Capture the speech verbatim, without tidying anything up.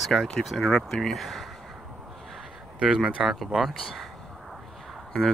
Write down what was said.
This guy keeps interrupting me. There's my tackle box. And there's